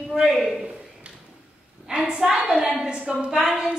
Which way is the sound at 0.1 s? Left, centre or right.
Centre.